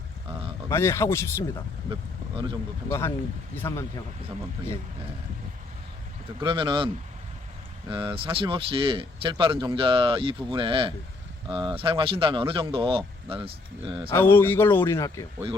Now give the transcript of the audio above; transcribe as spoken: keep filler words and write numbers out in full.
아, 어, 많이 하고 싶습니다. 몇, 어느 정도 평수? 뭐 한 이, 삼만 평. 이, 삼만 평이. 예. 예. 하여튼 그러면은 어, 사심 없이 제일 빠른 종자 이 부분에 어, 사용하신다면 어느 정도 나는 어, 아, 오, 이걸로 올인할게요. 어, 이걸.